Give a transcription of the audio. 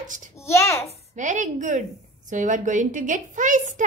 Yes. Very good. So you are going to get 5 stars.